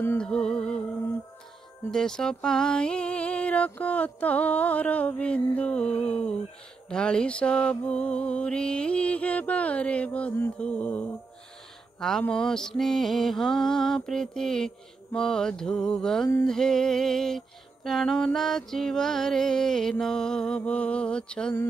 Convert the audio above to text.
ବନ୍ଧୁ। ଦେଶ ପାଇଁ ରକତର ବିନ୍ଦୁ ଢାଳି ସବୁରି ହେବାରେ ବନ୍ଧୁ। ଆମ ସ୍ନେହ ପ୍ରୀତି ମଧୁଗନ୍ଧେ ପ୍ରାଣ ନାଚିବାରେ ନବ।